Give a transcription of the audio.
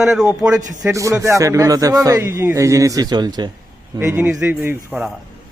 ওপরে সেটগুলোতে এখন সেটগুলোতে maximum এই জিনিস এই জিনিসই চলছে। এই জিনিস দিয়ে ইউজ করা হয়।